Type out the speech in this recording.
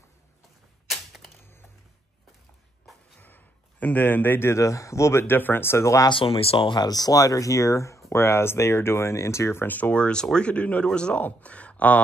And then they did a little bit different. So the last one we saw had a slider here, whereas they are doing interior French doors, or you could do no doors at all.